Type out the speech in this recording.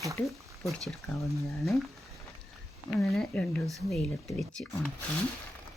ഇട്ടിട്ട് പൊടിച്ചെടുക്കാവുന്നതാണ്. അങ്ങനെ 2 ദിവസം വെയിലത്ത് വെച്ച് ഉണക്കണം.